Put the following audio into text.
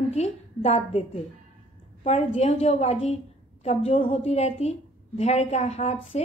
उनकी दाद देते। पर ज्यों ज्यों बाजी कमजोर होती रहती, धैर्य का हाथ से।